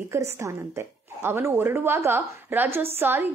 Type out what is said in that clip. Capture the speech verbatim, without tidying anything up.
ಸ್ವೀಕರಿಸ್ತಾನಂತೆ. ಅವನು ಹೊರಡುವಾಗ ರಾಜ ಸಾಲಿ.